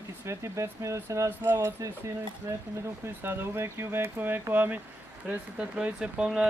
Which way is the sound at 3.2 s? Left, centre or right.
Right.